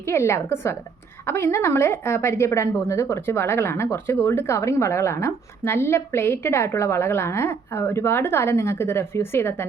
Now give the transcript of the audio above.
എല്ലാവർക്കും സ്വാഗതം. അപ്പോൾ ഇന്ന് നമ്മൾ പരിചയപ്പെടാൻ പോകുന്നത് കുറച്ച് വളകളാണ്. കുറച്ച് ഗോൾഡ് കവറിങ് വളകളാണ്. നല്ല പ്ലേറ്റഡ് ആയിട്ടുള്ള വളകളാണ്. ഒരുപാട് കാലം നിങ്ങൾക്കിത് റെഫ്യൂസ് ചെയ്താൽ തന്നെ.